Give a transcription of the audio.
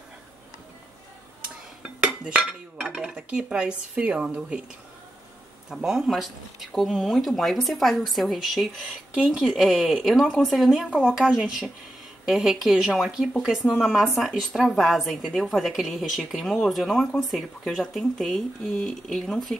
Deixa meio aberto aqui pra ir esfriando ele, tá bom? Mas ficou muito bom. Aí você faz o seu recheio. Eu não aconselho nem a colocar, gente, requeijão aqui, porque senão na massa extravasa, entendeu? Fazer aquele recheio cremoso, eu não aconselho, porque eu já tentei e ele não fica.